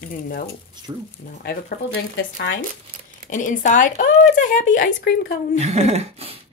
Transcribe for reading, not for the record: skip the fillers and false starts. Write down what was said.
No. It's true. No, I have a purple drink this time. And inside, oh, it's a happy ice cream cone.